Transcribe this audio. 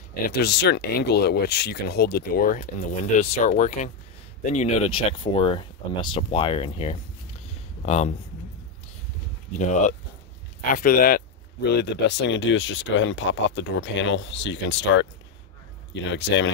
And if there's a certain angle at which you can hold the door and the windows start working, then you know to check for a messed up wire in here. After that, really the best thing to do is just go ahead and pop off the door panel so you can start examining.